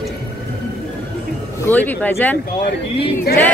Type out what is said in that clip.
कोई भी भजन।